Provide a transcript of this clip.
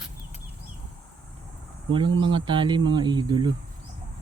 Walang mga tali mga idolo.